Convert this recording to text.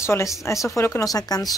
Soles. Eso fue lo que nos alcanzó.